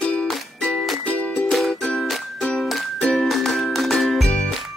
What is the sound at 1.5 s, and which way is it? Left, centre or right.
Music, centre.